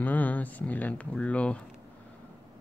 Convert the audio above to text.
90.